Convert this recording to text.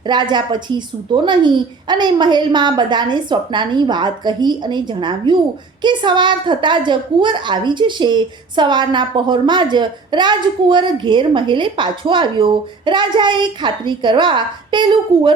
રાજા પછી સૂતો નહીં અને મહેલમાં બધાને સ્વપ્નાની વાત કહી અને જણાવ્યું કે સવાર થતાં જ કુંવર આવી જશે. સવારના પહોરમાં જ રાજકુંવર ઘેર મહેલે પાછો આવ્યો. રાજાએ ખાતરી કરવા પેલું કુંવર.